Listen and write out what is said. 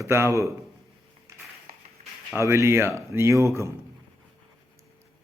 കർത്താവ് ആ വലിയ നിയോഗം.